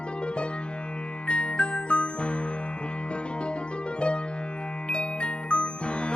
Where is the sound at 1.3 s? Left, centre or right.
Left.